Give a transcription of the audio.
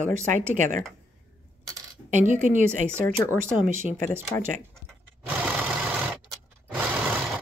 Side together, and you can use a serger or sewing machine for this project.